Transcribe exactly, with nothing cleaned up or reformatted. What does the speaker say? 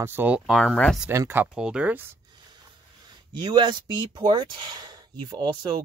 Console armrest and cup holders. U S B port. You've also